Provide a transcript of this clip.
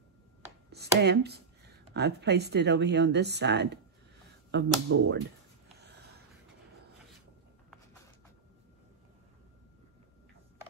stamps. I've placed it over here on this side of my board.